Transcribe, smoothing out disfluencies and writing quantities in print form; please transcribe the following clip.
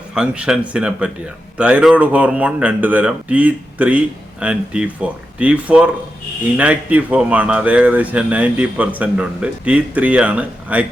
ഫങ്ഷൻസിനെ പറ്റിയാണ്. Thyroid hormone രണ്ട് തരം, T3 and T4. T4 inactive ഫോമാണ്, അത് ഏകദേശം 90% ഉണ്ട്. T3 ആണ്.